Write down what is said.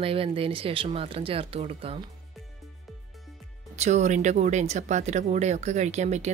നന്നായി വെന്തതിന് ശേഷം മാത്രം ചേർത്ത് കൊടുക്കാം. ചോറിന്റെ കൂടെയും ചപ്പാത്തിയുടെ കൂടെയൊക്കെ കഴിക്കാൻ പറ്റിയ